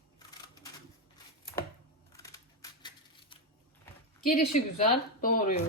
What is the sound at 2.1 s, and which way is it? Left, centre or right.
Camera, centre.